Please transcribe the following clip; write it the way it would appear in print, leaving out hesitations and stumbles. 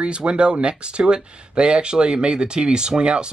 Window next to it. They actually made the TV swing out.